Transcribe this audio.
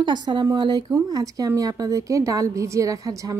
আসসালামু আলাইকুম। আজকে আমি আপনাদেরকে ডাল ভিজিয়ে রাখার ঝামেলা।